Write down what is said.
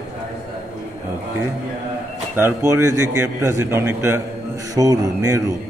ওকে, তারপরে যে ক্যাপটা আছে এটা অনেকটা সরু, নেরু।